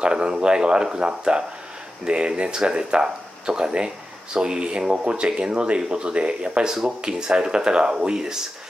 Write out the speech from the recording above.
体の具合が悪くなった、で熱が出たとかね、そういう異変が起こっちゃいけんのでいうことで、やっぱりすごく気にされる方が多いです。